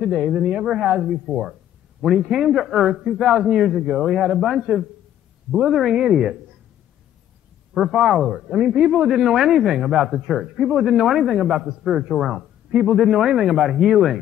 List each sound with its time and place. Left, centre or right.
0.2 s speech: right
0.7 s a man's voice: centre
1.2 s a man's voice: centre
7.7 s a man's voice: centre
12.2 s speech: centre